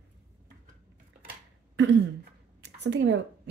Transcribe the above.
Something about,